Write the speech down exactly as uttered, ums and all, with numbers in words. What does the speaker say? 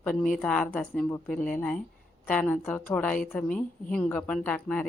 पण मी इथं अर्धाच निंबू पिळलेला आहे. त्यानंतर थोडा इथं मी हिंग पण टाकणार आहे.